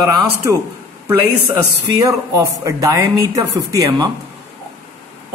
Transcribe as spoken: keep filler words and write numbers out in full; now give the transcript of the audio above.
Are asked to place a sphere of diameter fifty millimeters.